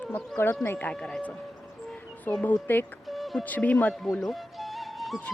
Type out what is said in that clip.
मग कळत नाही काय करायचं. सो बहुतेक कुछ भी मत बोलो, कुछ.